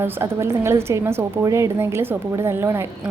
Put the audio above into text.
അതുപോലെ നിങ്ങൾ ചെയ്യുമ്പോൾ സോപ്പ് പൊടി ഇടുന്നെങ്കിൽ സോപ്പ് പൊടി നല്ലോണം.